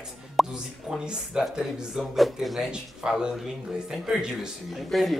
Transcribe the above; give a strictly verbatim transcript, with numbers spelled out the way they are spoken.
Dos ícones da televisão, da internet falando em inglês. Tá imperdível esse vídeo. Tá imperdível.